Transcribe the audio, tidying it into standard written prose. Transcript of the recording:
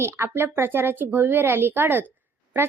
आपल्या प्रचाराची भव्य रॅली काढत.